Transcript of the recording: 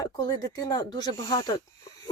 Коли дитина дуже багато.